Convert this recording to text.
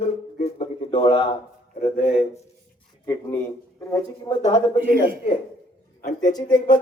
जर बघितली, डोळा, हृदय, किडनी, तर ह्याची किंमत 10,000पेक्षा जास्ती आहे आणि त्याची देखभाल.